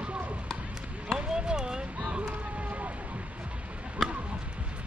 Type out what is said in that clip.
1-1-1.